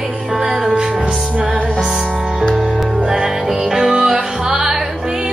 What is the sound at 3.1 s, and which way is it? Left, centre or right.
Music, right.